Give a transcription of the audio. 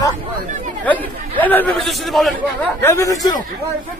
ఏమేమి పిలిచింది మమ్మల్ని? ఏమి పిలిచిండ్రు?